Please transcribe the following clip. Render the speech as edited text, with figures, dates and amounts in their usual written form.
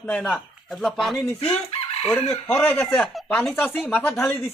নেয় না। এতলা পানি নিছি, ওটা নিয়ে খরে গেছে, পানি চাষি মাথা ঢালি দিছি।